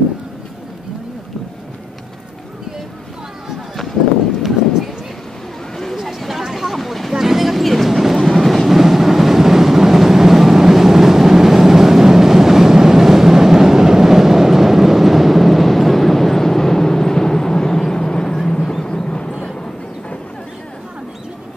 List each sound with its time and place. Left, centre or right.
5.9 s a sound: centre
7.2 s train: centre
19.0 s vehicle: left